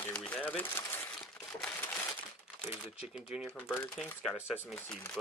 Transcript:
Here we have it. Here's the Chicken Junior from Burger King. It's got a sesame seed.